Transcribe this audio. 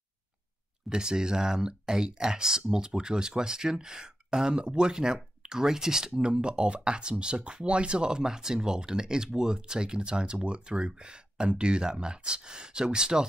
This is an AS multiple choice question, working out greatest number of atoms. So quite a lot of maths involved, and it is worth taking the time to work through and do that maths. So we start